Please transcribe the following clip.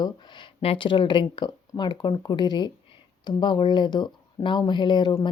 Natural drink ಮಾಡ್ಕೊಂಡು ಕುಡೀರಿ, ತುಂಬ ಒಳ್ಳೆಯದು. ನಾವು ಮಹಿಳೆಯರು.